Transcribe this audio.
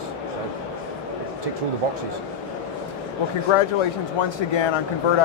So it ticks all the boxes. Well, congratulations once again on ConvertIP